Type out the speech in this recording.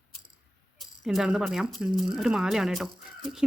എന്താണെന്ന് പറയാം. ഒരു മാലയാണ് കേട്ടോ.